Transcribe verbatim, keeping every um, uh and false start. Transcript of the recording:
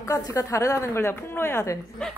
앞과 뒤가 다르다는 걸 내가 폭로해야 돼.